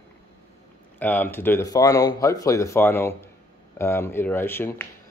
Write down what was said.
To do the final, hopefully the final iteration.